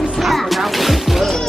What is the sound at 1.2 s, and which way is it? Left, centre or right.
Music, centre.